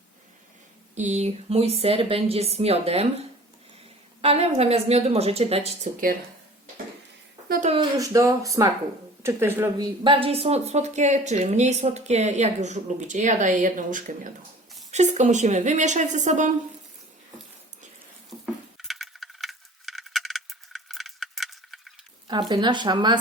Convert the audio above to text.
I mój ser będzie z miodem, ale zamiast miodu możecie dać cukier. No to już do smaku. Czy ktoś lubi bardziej słodkie, czy mniej słodkie, jak już lubicie. Ja daję jedną łyżkę miodu. Wszystko musimy wymieszać ze sobą, aby nasza masa